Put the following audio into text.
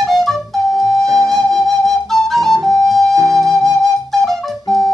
(no speech)